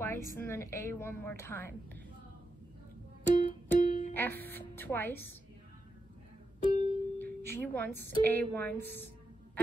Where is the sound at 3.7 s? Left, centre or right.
Left.